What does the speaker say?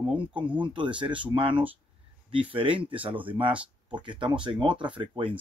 Un conjunto de seres humanos diferentes a los demás, porque estamos en otra frecuencia.